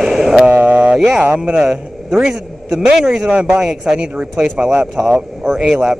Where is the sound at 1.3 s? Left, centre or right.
Centre.